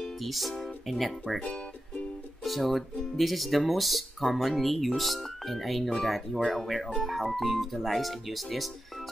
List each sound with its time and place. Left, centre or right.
0.0 s music: centre
0.8 s speech: centre
1.4 s music: left
2.4 s speech: centre